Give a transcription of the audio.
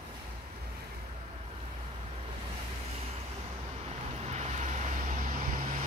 (no speech)